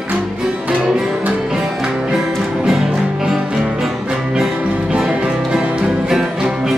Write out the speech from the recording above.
(no speech)